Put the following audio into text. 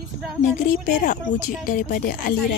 Negeri Perak wujud daripada aliran.